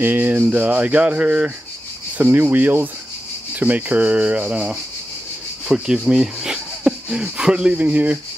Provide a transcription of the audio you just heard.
And I got her some new wheels to make her, I don't know, forgive me for leaving here.